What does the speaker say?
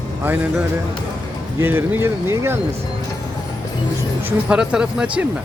Aynen öyle. Gelir mi gelir. Niye gelmez? Şunun para tarafını açayım mı?